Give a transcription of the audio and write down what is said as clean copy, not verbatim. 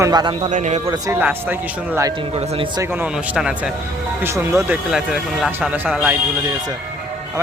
বাদামতলায় নেমে পড়েছি। রাস্তায় কি সুন্দর লাইটিং করেছে, নিশ্চয়ই কোনো অনুষ্ঠান আছে। কি সুন্দর দেখতে লাগছে দেখুন, সাদা সাদা লাইটগুলো দিয়েছে। আবার।